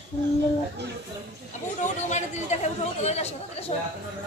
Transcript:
উঠো উঠো, তোমার একটা জিনিস দেখাই, উঠো উঠো, আসো।